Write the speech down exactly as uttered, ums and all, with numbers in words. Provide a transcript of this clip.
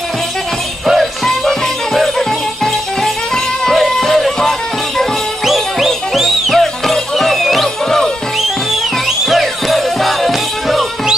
(no speech)